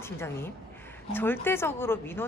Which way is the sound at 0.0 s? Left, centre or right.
Centre.